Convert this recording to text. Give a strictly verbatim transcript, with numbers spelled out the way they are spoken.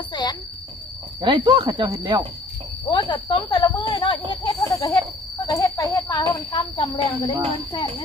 แสน ก็ได้ตัวเขาเจ้าเฮ็ดแล้ว โอ้ยก็ต้องแต่ละมือเนาะเฮ็ดเฮ็ดเท่าใดก็เฮ็ดเท่าก็เฮ็ดไปเฮ็ดมาเท่ามันค่ำจำแรงก็ได้เงินแสน.